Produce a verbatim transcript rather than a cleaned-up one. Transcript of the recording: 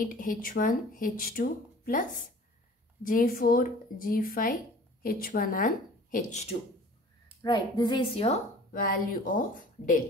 H one, H two plus G four, G five, H one and H two. Right, this is your value of del.